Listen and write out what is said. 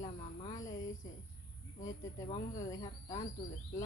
La mamá le dice, te vamos a dejar tanto de plata.